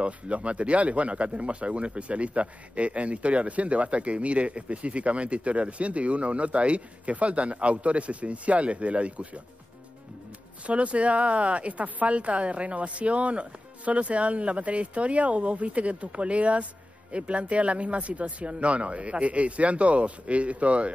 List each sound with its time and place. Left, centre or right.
0.0 s speech: right
10.7 s speech: right